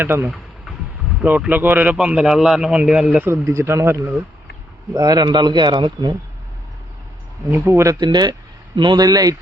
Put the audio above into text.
കേട്ടെന്ന് റോട്ടിലൊക്കെ ഓരോരോ പന്തലുള്ള കാരണം വണ്ടി നല്ല ശ്രദ്ധിച്ചിട്ടാണ് വരുന്നത്. ആ രണ്ടാളും കയറാൻ നിൽക്കുന്നത്. ഇനി പൂരത്തിന്റെ ഇന്ന് മുതൽ ലൈറ്റ്.